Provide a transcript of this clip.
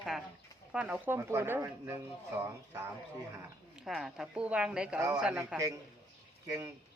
ค่ะพ่อนเอาความปูเด้อ หนึ่งสองสามสี่ห้า ค่ะ ถ้าปูวางได้ก็เอาสั่นละค่ะ เก่งเก่ง